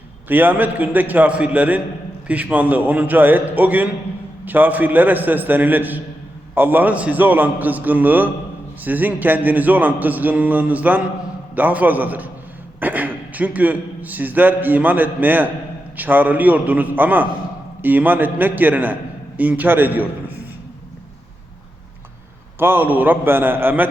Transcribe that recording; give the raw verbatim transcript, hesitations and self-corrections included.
Kıyamet günde kafirlerin pişmanlığı onuncu ayet. O gün kafirlere seslenilir. Allah'ın size olan kızgınlığı sizin kendinize olan kızgınlığınızdan daha fazladır. Çünkü sizler iman etmeye çağrılıyordunuz ama iman etmek yerine inkar ediyordunuz. قَالُوا رَبَّنَا.